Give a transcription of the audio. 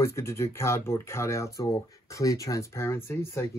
Always good to do cardboard cutouts or clear transparency so you can